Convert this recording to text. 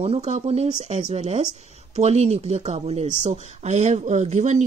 Monocarbonyls as well as polynuclear carbonyls. So I have given